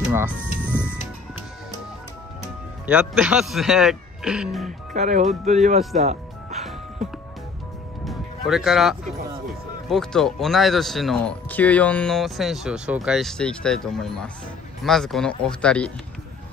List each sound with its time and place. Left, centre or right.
0.0 s music: centre
0.6 s music: centre
2.9 s speech: centre
4.6 s speech: right
5.8 s speech: centre
8.0 s music: centre
9.8 s speech: centre